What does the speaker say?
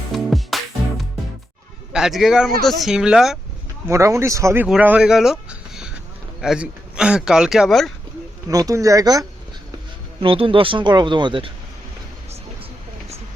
আজকেকার মতো সিমলা মোটামুটি সবই ঘোরা হয়ে গেল। আজ কালকে আবার নতুন জায়গা, নতুন দর্শন করাবো তোমাদের।